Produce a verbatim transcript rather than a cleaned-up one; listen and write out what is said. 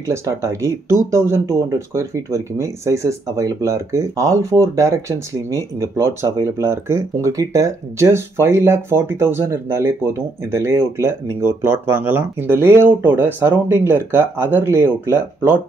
ஃபீட்ல start ஆகி two thousand two hundred square feet வரைக்குமே sizes அவைலபிளா இருக்கு. ஆல் ஃபோர் டைரக்ஷன்ஸ்லயுமே இங்க பிளாட்ஸ் அவைலபிளா இருக்கு. உங்ககிட்ட just five lakh forty thousand இருந்தாலே போதும், இந்த லே அவுட்ல நீங்க ஒரு பிளாட் வாங்கலாம். இந்த லே அவுட்டோட சரௌண்டிங்ல இருக்க அதர் லே அவுட்ல பிளாட்.